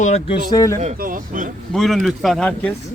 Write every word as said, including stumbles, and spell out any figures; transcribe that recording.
Olarak gösterelim. Tamam. Buyurun lütfen herkes.